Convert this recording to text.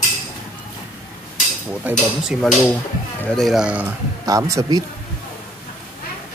Bộ tay bấm Shimano, ở đây là 8 speed.